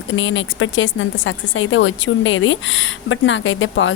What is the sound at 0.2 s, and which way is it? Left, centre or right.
Speech, left.